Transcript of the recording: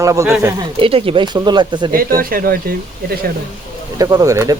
বলতেছেন। হ্যাঁ। এটা কি ভাই সুন্দর লাগতেছে দেখতে। এটা শ্যাডো আইটেম, এটা শ্যাডো। এটা কত করে? এটা?